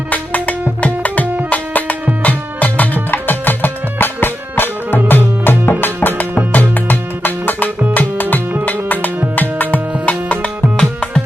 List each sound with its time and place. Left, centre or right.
0.1 s music: left
10.8 s music: centre